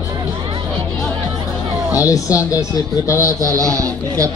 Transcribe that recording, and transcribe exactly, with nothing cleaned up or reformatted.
Alessandra si è preparata la, il